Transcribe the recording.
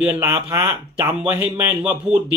รือนลาภะจำไว้ให้แม่นว่าพูด